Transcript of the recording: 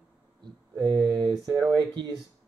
0x.